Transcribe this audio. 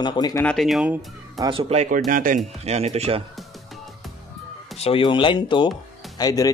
Na-connect na natin yung supply cord natin. Ayan, ito siya. So yung line 2 ay diretso.